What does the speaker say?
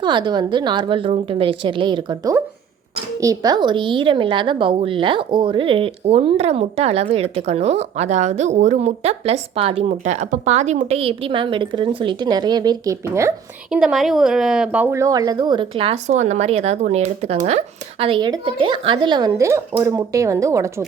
அது வந்து normal room டெம்பரேச்சர்லேயே இருக்கட்டும். இப்போ ஒரு ஈரமில்லாத பவுலில் ஒரு 1.5 முட்டை அளவு எடுத்துக்கணும். அதாவது ஒரு முட்டை ப்ளஸ் பாதி முட்டை. அப்போ பாதி முட்டையை எப்படி மேம் எடுக்கிறதுன்னு சொல்லிட்டு நிறைய பேர் கேட்பீங்க. இந்த மாதிரி ஒரு பவுலோ அல்லது ஒரு கிளாஸோ அந்த மாதிரி ஏதாவது ஒன்று எடுத்துக்கோங்க. அதை எடுத்துட்டு அதில் வந்து ஒரு முட்டையை வந்து உடச்சி.